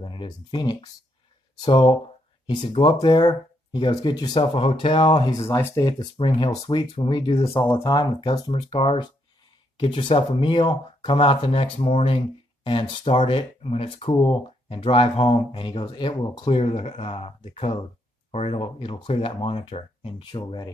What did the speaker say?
Than it is in Phoenix. So he said, go up there. He goes, get yourself a hotel. He says, I stay at the Spring Hill Suites when we do this all the time with customers' cars. Get yourself a meal, come out the next morning and start it when it's cool and drive home. And he goes, it will clear the code, or it'll clear that monitor and she'll ready.